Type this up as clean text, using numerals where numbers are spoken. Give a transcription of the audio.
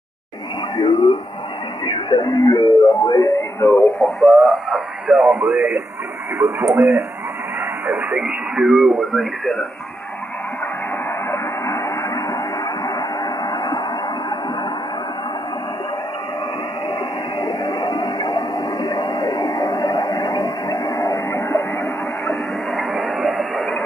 JCE. Et je salue André s'il ne reprend pas. À plus tard André, et bonne journée. F5 JCE OMXL.